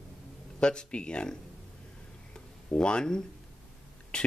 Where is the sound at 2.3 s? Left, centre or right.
Centre.